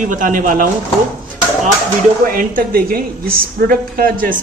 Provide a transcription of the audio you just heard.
बताने वाला हूं, तो आप वीडियो को एंड तक देखें। इस प्रोडक्ट का जैसा।